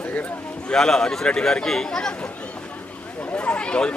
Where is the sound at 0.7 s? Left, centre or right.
Centre.